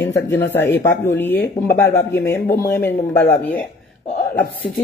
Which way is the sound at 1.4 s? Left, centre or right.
Left.